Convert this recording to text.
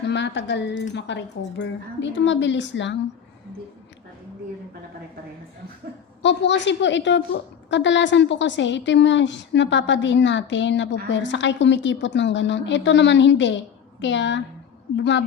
Na matagal makarecover. Dito mabilis lang. Hindi rin pala pare-parehas. Opo kasi po, ito po, kadalasan po kasi, ito yung mas napapadiin natin, napupwersa, kaya kumikipot ng ganon. Ito naman hindi. Kaya, bumaba.